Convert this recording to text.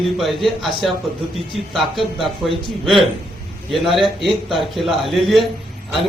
पाहिजे अशा पद्धतीची ताकद दाखवायची वेळ येणाऱ्या 1 तारखेला आलेली आहे. आणि